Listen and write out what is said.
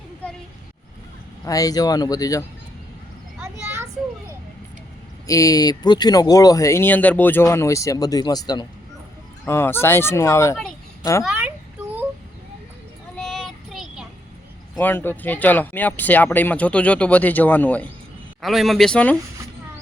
હા, એ જવાનું બધું જો. અને આ શું છે? એ પૃથ્વીનો ગોળો છે, એની અંદર બહુ જોવાનું હોય છે બધું મસ્તનું. હા, સાયન્સનું આવે. હા. 1, 2 અને 3 ક્યાં? 1, 2, 3. ચલો, મેપ છે આપણે, એમાં જોતું જોતું બધી જવાનું હોય. હાલો, એમાં બેસવાનું.